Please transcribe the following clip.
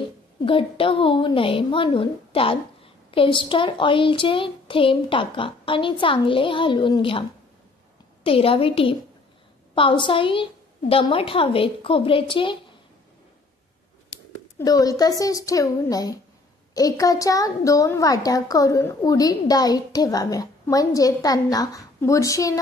घट्ट होऊ नये म्हणून त्यात कॅस्टर ऑइलचे थेंब टाका आणि चांगले हलवून घ्या. 13वी टीप, पावसाळी दमट हवेत खोबऱ्याचे डोल तसेच ठेवू नये. एकाच्या दोन वाट्या करून उडीद डाळीत ठेवाव्या, म्हणजे त्यांना बुरशी न.